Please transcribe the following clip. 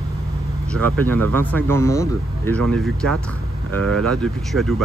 Je rappelle, il y en a 25 dans le monde et j'en ai vu 4 là depuis que je suis à Dubaï.